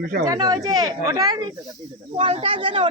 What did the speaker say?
যেন ওই যে ওটার ফলটা যেন।